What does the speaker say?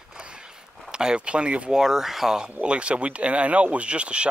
I have plenty of water. Like I said, and I know it was just a